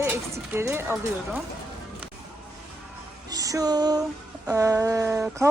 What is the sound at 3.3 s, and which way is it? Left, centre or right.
Music, centre.